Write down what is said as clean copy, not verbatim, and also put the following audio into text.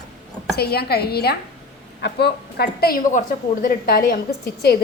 ചെയ്യാൻ കഴിയില്ല. അപ്പോൾ കട്ട് ചെയ്യുമ്പോൾ കുറച്ച് കൂടുതൽ ഇട്ടാൽ നമുക്ക് സ്റ്റിച്ച് ചെയ്ത്.